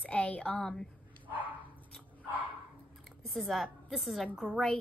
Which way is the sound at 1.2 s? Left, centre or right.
Right.